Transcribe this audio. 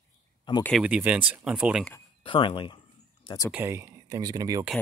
I'm okay with the events unfolding currently. That's okay. Things are going to be okay.